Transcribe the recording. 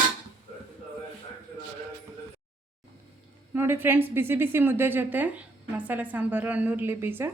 ನೋಡಿ ಫ್ರೆಂಡ್ಸ್, ಬಿಸಿ ಬಿಸಿ ಮುದ್ದೆ ಜೊತೆ ಮಸಾಲೆ ಸಾಂಬಾರು, ಹಣ್ಣುರ್ಲಿ ಬೀಜ.